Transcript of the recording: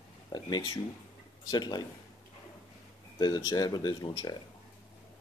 That makes you sit like there's a chair, but there's no chair.